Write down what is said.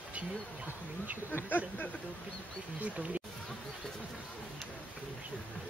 Tier, ja, Mensch.